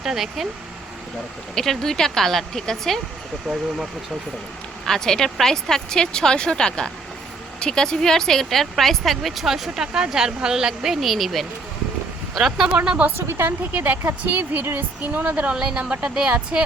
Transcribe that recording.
এটা দেখেন, এটার দুইটা কালার, ঠিক আছে। এটা প্রাইস হবে মাত্র 600 টাকা। আচ্ছা, এটার প্রাইস থাকছে 600 টাকা। ঠিক আছে ভিউয়ার্স, এটার প্রাইস থাকবে 600 টাকা। যার ভালো লাগবে নিয়ে নেবেন। রত্নাবর্ণা বস্ত্রবিতান থেকে দেখাচ্ছি, ভিডিওর স্ক্রিনে ওনাদের অনলাইন নাম্বারটা দেওয়া আছে।